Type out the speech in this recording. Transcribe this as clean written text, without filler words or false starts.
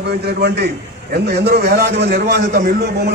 అనుభవించినటువంటి ఎందరో వేలాది మంది నిర్వాసిత ఇల్లు భూములు.